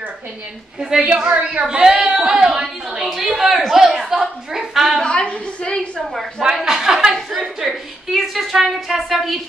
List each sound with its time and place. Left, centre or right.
0.7 s a woman's voice: centre
1.1 s speech: right
3.0 s a woman's voice: centre
3.8 s a sound: centre
5.0 s a woman's voice: left
6.6 s a sound: centre
8.8 s a woman's voice: centre